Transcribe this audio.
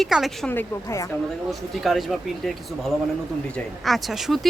Collection দেখবো ভাইয়া? আজকে আমরা দেখাবো সুতি কারিশমা প্রিন্টের কিছু ভালো মানের নতুন ডিজাইন। আচ্ছা, সুতি।